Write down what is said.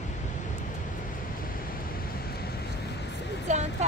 جان.